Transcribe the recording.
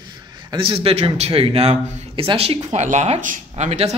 And this is bedroom 2. Now, it's actually quite large. It does